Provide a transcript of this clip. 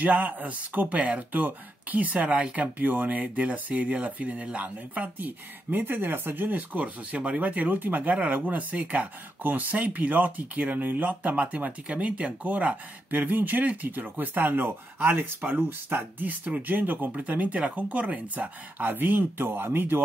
Già scoperto chi sarà il campione della serie alla fine dell'anno. Infatti, mentre nella stagione scorsa siamo arrivati all'ultima gara a Laguna Seca con 6 piloti che erano in lotta matematicamente ancora per vincere il titolo, quest'anno Alex Palou sta distruggendo completamente la concorrenza, ha vinto a Mid.